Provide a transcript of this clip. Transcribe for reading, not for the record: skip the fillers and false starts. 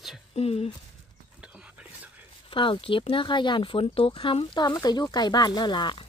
ฟ้าวเก็บนะคะ ย้านฝนตกห่ำ ตอนมันก็อยู่ใกล้บ้านแล้วล่ะ